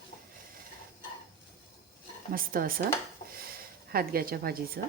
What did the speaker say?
मस्त असं हादग्याच्या भाजीचं.